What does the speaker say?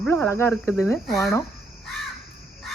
எவ்வளோ அழகாக இருக்குதுன்னு வானம்.